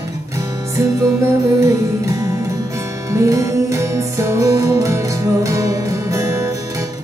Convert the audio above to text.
Simple memories mean so much more.